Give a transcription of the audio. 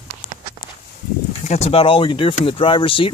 That's about all we can do from the driver's seat.